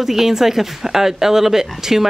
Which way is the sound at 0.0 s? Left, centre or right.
Centre.